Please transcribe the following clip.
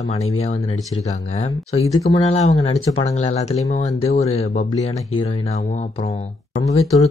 மனைவியாக வந்து நடிச்சிருக்காங்க. ஸோ இதுக்கு முன்னால் அவங்க நடித்த படங்கள் எல்லாத்துலேயுமே வந்து ஒரு பப்ளியான ஹீரோயினாகவும் அப்புறம் ரொம்பவே துரு